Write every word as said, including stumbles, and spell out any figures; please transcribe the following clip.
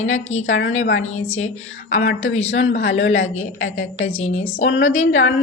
না কী কারণে বানিয়েছে, আমার তো ভীষণ ভালো লাগে এক একটা জিনিস। অন্যদিন রান্না।